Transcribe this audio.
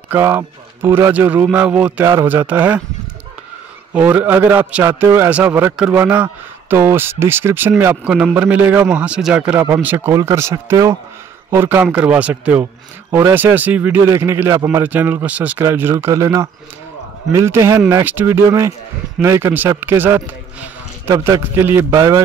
का पूरा जो रूम है वो तैयार हो जाता है। और अगर आप चाहते हो ऐसा वर्क करवाना तो डिस्क्रिप्शन में आपको नंबर मिलेगा, वहां से जाकर आप हमसे कॉल कर सकते हो और काम करवा सकते हो। और ऐसे ऐसी वीडियो देखने के लिए आप हमारे चैनल को सब्सक्राइब जरूर कर लेना। मिलते हैं नेक्स्ट वीडियो में नए कंसेप्ट के साथ, तब तक के लिए बाय बाय।